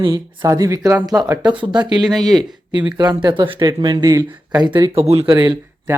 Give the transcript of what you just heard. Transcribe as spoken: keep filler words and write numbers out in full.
साधी विक्रांतला अटकसुद्धा केली नाहीये की विक्रांत त्याचं स्टेटमेंट देईल, काहीतरी कबूल करेल. त्या.